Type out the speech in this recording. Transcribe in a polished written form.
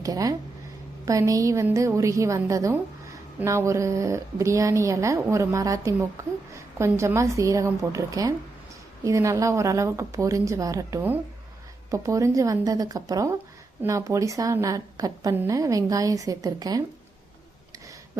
இப்போ நெய் வந்து உருகி வந்ததும் நான் ஒரு பிரியாணி இலை, ஒரு மராத்தி மொக்கு, கொஞ்சமாக சீரகம் போட்டிருக்கேன். இது நல்லா ஓரளவுக்கு பொரிஞ்சு வரட்டும். இப்போ பொரிஞ்சு வந்ததுக்கப்புறம் நான் பொடிசாக நான் கட் பண்ண வெங்காயம் சேர்த்துருக்கேன்.